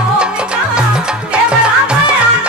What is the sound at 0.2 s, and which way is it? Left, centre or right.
Music, right.